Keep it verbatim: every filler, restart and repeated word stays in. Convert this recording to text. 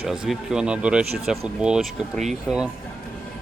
А звідки вона, до речі, ця футболочка приїхала?